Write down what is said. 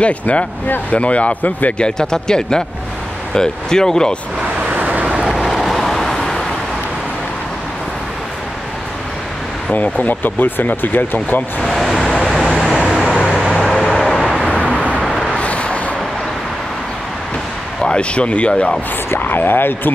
Schlecht, ne? Ja. Der neue A5, wer Geld hat, hat Geld, ne? Hey, sieht aber gut aus. So, mal gucken, ob der Bullfänger zur Geltung kommt. Ah, ist schon hier, ja. Ja, too.